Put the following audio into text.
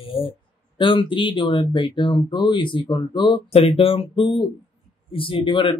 Term 3 divided by term 2 is equal to, sorry, term 2 is divided.